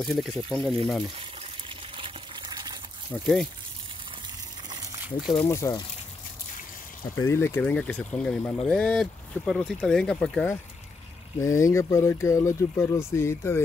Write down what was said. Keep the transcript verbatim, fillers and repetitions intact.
Decirle que se ponga en mi mano. Ok. Ahorita vamos a, a pedirle que venga, que se ponga en mi mano. A ver, chuparrosita, venga para acá. Venga para acá la chuparrosita.